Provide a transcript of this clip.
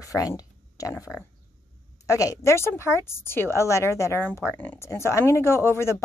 Friend, Jennifer. Okay, there's some parts to a letter that are important. And so I'm going to go over the